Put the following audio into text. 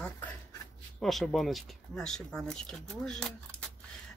Так. Ваши баночки. Наши баночки, боже.